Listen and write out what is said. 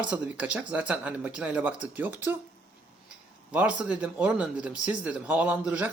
Varsa da bir kaçak zaten hani makineyle baktık yoktu. Varsa dedim oranın dedim siz dedim havalandıracak.